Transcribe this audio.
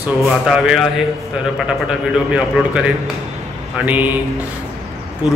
So आता वेळ आहे तर पटापटा व्हिडिओ मी अपलोड करेन आणि.